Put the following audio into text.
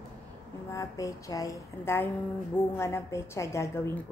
Yung mga pechay. Ang daming bunga ng pechay gagawin ko.